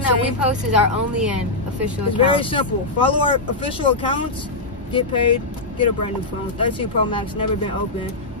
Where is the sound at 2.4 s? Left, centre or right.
Centre.